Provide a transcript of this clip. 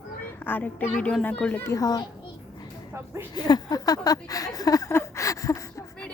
আর একটা ভিডিও না করলে কি হয়?